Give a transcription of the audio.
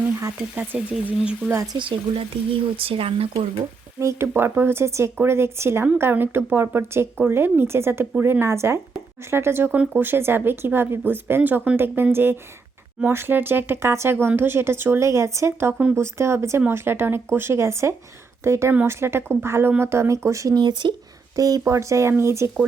আমি হাতের কাছে যে জিনিসগুলো আছে সেগুলো দিয়েই হচ্ছে রান্না করব। আমি একটু পরপর হচ্ছে চেক করে দেখছিলাম, কারণ একটু পরপর চেক করলে নিচে যাতে পুড়ে না যায়। মশলাটা যখন কষে যাবে কিভাবে বুঝবেন, যখন দেখবেন যে মশলার যে একটা কাঁচা গন্ধ সেটা চলে গেছে, তখন বুঝতে হবে যে মশলাটা অনেক কষে গেছে। তো এটার মশলাটা খুব ভালো মতো আমি কষিয়ে নিয়েছি। তো এই পর্যায়ে আমি এই যে